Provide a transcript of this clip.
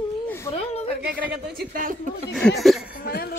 ¿Por qué crees que estoy chistando?